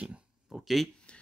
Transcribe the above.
Ok?